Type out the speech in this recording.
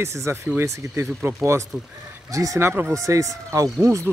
Esse desafio esse que teve o propósito de ensinar para vocês alguns dos